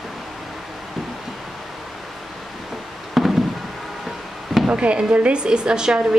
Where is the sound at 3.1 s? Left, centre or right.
Centre.